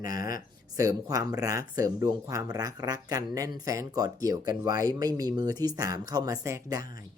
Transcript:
นะ เสริมความรัก เสริมดวงความรักรักกันแน่นแฟ้นกอดเกี่ยวกันไว้ ไม่มีมือที่สามเข้ามาแทรกได้